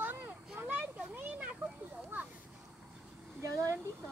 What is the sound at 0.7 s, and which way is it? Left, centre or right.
Children playing, right.